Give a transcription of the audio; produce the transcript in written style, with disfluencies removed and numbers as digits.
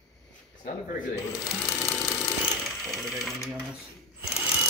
It's not a very good angle. What did I get my knee on this?